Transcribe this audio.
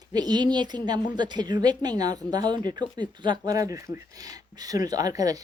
Ve iyi niyetinden bunu da tecrübe etmen lazım. Daha önce çok büyük tuzaklara düşmüşsünüz arkadaş.